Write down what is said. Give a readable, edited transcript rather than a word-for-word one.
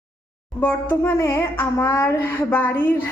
বর্তমানে আমার বাড়ির